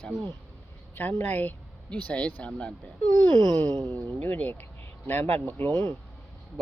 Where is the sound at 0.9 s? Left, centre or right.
Left.